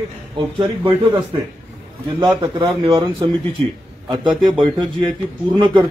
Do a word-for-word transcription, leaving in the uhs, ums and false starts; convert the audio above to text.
औपचारिक बैठक असते जिल्हा तक्रार निवारण समितीची. आता ते बैठक जी आहे ती पूर्ण करतील.